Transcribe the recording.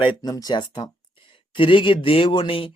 ప్రయత్నం చేస్తాం. తిరిగి దేవుని.